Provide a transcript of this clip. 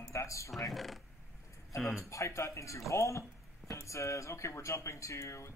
That string. And let's pipe that into vuln. And it says, okay, we're jumping to